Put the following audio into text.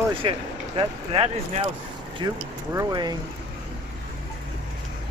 Holy shit, that is now Stoup Brewing.